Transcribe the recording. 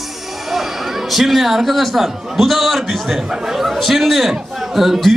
Şimdi arkadaşlar bu da var bizde. Şimdi.